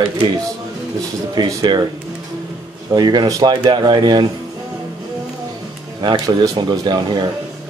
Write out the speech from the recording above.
Right piece. This is the piece here. So you're going to slide that right in. And actually this one goes down here.